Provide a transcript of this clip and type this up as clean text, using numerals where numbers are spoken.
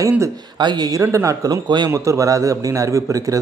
5 ஆகிய 2 நாட்களும் கோயம்புத்தூர் வராது அப்படின்னு அறிவிப்பு இருக்கிறது.